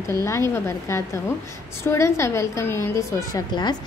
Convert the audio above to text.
Warahmatullahi wabarakatuh. Students, I welcome you in the social class.